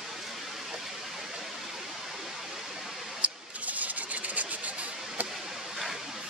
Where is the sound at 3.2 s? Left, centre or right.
Right.